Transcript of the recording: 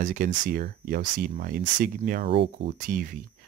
As you can see here, you have seen my Insignia Roku TV.